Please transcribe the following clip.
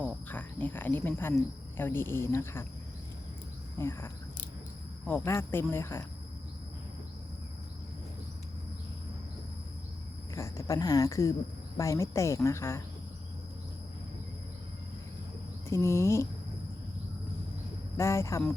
อกค่ะนี่ค่ะ อันนี้เป็นพันธุ์ LDA นะคะ เนี่ยค่ะ ออกรากเต็มเลยค่ะ ค่ะ แต่ปัญหาคือใบไม่แตกนะคะ ทีนี้ ได้ทำ